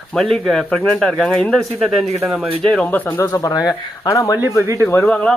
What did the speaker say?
மல்லி பிரெக்னெண்டா இருக்காங்க. இந்த விஷயத்தை தெரிஞ்சுக்கிட்ட நம்ம விஜய் ரொம்ப சந்தோஷப்படுறாங்க. ஆனா மல்லி இப்ப வீட்டுக்கு வருவாங்களா?